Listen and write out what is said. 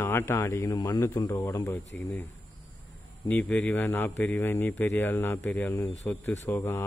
ஆட்டம் ஆடிக்கின்னு மண்ணு துண்டுற உடம்ப வச்சுக்கின்னு நீ பெரியவன் நான் பெரியவன், நீ பெரிய ஆள் நான் பெரிய ஆள்னு சொத்து சோகம்.